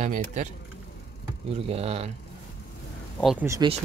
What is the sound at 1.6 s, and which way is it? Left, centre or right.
Speech, right.